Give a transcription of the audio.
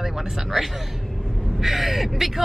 They want a sunroof. Because